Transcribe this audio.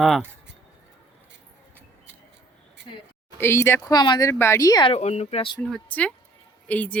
হ্যাঁ। এই দেখো আমাদের বাড়ি, আর অন্নপ্রাশন হচ্ছে। এই যে।